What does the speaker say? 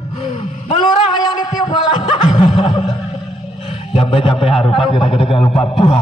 Bu Lurah hayang ditiup heula. Jampe-jampe harupat kita gede lupa.